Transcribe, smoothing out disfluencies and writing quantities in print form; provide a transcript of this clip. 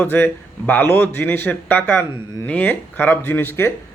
যে ভালো জিনিসের টাকা নিয়ে খারাপ জিনিসকে।